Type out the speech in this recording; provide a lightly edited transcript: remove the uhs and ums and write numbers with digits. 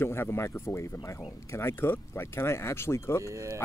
Don't have a microwave in my home. Can I cook? Like, can I actually cook? Yeah.